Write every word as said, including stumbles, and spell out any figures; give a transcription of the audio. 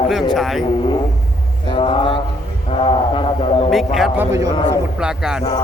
เครื่องฉาย บิ๊กแอดภาพยนตร์สมุทรปราการ